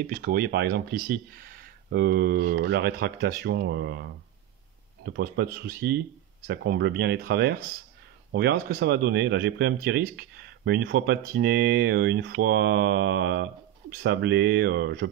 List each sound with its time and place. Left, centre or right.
0.0 s speech: right